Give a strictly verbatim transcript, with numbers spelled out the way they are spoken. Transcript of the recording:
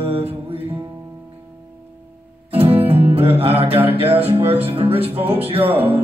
A week. Well, I got a gas works in the rich folks' yard.